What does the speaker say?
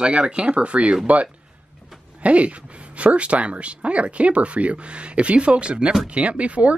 I got a camper for you, but hey, first timers, I got a camper for you. If you folks have never camped before,